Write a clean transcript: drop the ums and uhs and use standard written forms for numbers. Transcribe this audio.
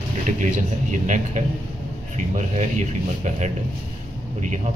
Lytic legion है, ये नेक है, फीमर है, ये फीमर का हेड है और यहाँ।